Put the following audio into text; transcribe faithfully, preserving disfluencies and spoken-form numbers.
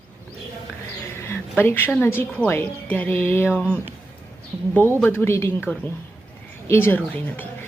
પરીક્ષા નજીક હોય ત્યારે બહુ બધું રીડિંગ કરવું એ જરૂરી નથી.